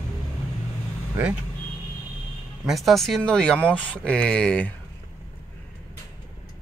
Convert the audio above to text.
¿Ve? Me está haciendo, digamos,